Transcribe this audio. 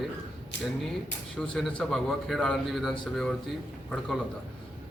यांनी शिवसेनेचा भगवा खेड आळंदी विधानसभेवरती फडकवला होता.